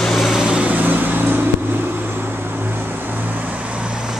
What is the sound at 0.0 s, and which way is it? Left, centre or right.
Vehicle, centre.